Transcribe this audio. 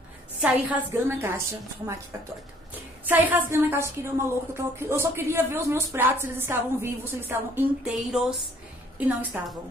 Saí rasgando a caixa, deixa eu arrumar aqui, tá torta. Saí rasgando a caixa que nem uma louca, eu só queria ver os meus pratos, se eles estavam vivos, se eles estavam inteiros, e não estavam.